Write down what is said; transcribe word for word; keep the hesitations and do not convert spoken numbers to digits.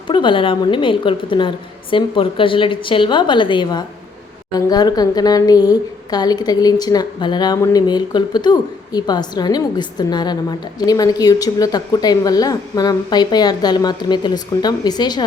అప్పుడు బలరాముణ్ణి మేల్కొల్పుతున్నారు. సెం పొర్కజలడి చెల్వా బలదేవా. బంగారు కంకణాన్ని కాలికి తగిలించిన బలరాముణ్ణి మేల్కొల్పుతూ ఈ పాసురాన్ని ముగిస్తున్నారన్నమాట. ఇది మనకి యూట్యూబ్లో తక్కువ టైం వల్ల మనం పై పై అర్థాలు మాత్రమే తెలుసుకుంటాం. విశేష.